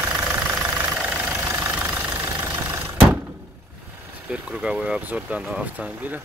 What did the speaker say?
Теперь круговой обзор данного автомобиля.